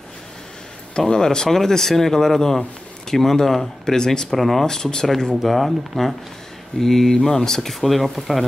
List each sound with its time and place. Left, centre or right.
0.9 s speech: centre
4.4 s speech: centre
4.6 s speech: centre
5.3 s speech: centre
7.8 s speech: centre